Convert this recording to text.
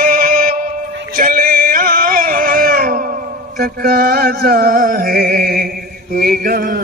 चले आओ, तकाजा है निगाह।